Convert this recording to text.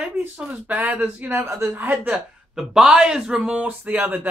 Maybe it's not as bad as, you know, I had the buyer's remorse the other day.